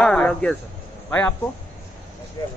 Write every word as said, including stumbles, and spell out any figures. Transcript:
हाँ, लग गया सर। भाई आपको?